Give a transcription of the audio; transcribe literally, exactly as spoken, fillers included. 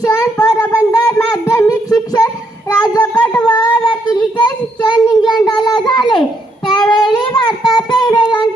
शिक्षण पोरबंदर, माध्यमिक शिक्षण राजकोट व वकिलीचे शिक्षण इंग्लंडला झाले. त्यावेळी भारतात इंग्रजांचे.